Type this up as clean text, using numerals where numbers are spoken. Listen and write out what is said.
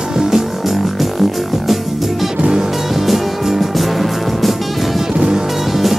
(no speech)